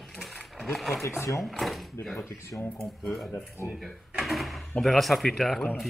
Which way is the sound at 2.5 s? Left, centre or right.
Left.